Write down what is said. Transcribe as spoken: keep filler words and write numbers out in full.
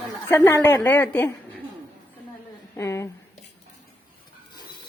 ชนะเลิศเลยว่าติ เออ